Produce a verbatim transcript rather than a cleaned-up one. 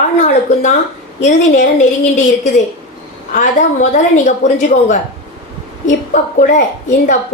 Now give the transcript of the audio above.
வாழ்நாளுக்கும் தான் இறுதி நேரம் நெருங்கிட்டு இருக்குது. அதை முதல்ல நீங்கள் புரிஞ்சுக்கோங்க. இப்போ கூட இந்த.